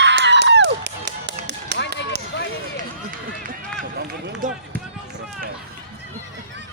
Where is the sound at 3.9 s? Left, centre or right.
Right.